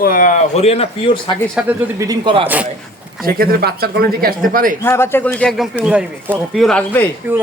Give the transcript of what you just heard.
Haryana pure সাগির সাথে যদি breeding করা হয়, সেক্ষেত্রে বাচ্চার কোয়ালিটি কি আসতে পারে? হ্যাঁ, বাচ্চার কোয়ালিটি একদম পিওর আসবে। পিওর আসবে? পিওর।